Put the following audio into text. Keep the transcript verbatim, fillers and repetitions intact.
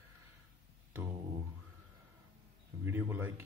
तो वीडियो को लाइक।